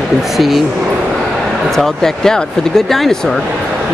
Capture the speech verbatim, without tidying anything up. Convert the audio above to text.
You can see it's all decked out for the Good Dinosaur.